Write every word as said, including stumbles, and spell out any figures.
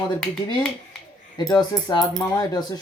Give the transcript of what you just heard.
আমাদের পৃথিবী, এটা হচ্ছে চাঁদ মামা, এটা হচ্ছে।